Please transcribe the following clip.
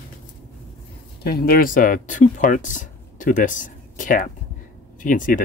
Okay, there's two parts to this cap. If you can see the